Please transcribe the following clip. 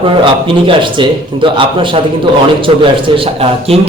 আপনার পিনিক আসছে, কিন্তু আপনার সাথে কিন্তু অনেক ছবি আসছে। কিং।